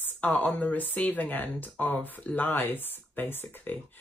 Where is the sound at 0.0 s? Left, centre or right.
Left.